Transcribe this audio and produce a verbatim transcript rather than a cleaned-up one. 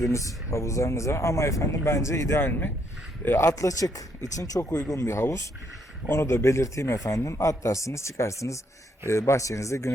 Havuzlarımız var ama efendim bence ideal mi? E, atla çık için çok uygun bir havuz. Onu da belirteyim efendim. Atlarsınız, çıkarsınız, e, bahçenizde.